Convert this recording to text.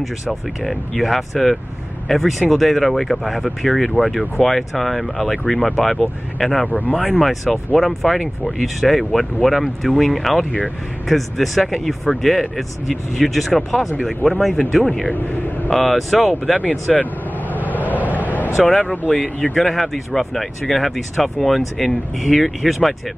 Yourself again. You have to, every single day that I wake up, I have a period where I do a quiet time, I like read my Bible, and I remind myself what I'm fighting for each day, what I'm doing out here. Because the second you forget, you're just gonna pause and be like, what am I even doing here? But that being said, so inevitably, you're gonna have these rough nights. You're gonna have these tough ones, and here's my tip.